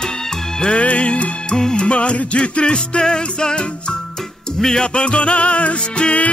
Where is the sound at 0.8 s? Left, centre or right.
Left.